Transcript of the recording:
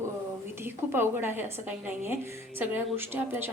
विधी खूप अवघड आहे असं काही नाही आहे. सगळ्या गोष्टी आपल्या.